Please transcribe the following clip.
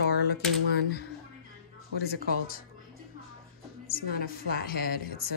Star looking one. What is it called? It's not a flathead. It's